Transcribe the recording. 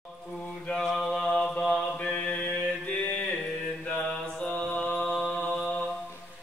Kudala babedindaza.